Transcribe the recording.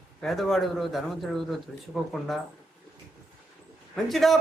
పేదవాడెవరో ధనవంతుడెవరో తెలుసుకోకుండా మంచిగా.